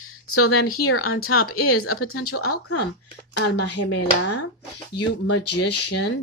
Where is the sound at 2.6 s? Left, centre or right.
Left.